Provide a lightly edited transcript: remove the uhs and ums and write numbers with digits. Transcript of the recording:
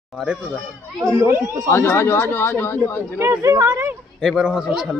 अरे तो आ जाओ आ जाओ आ जाओ आ जाओ आ जाओ। कैसे आ रहे? एक बार वहाँ से उछल।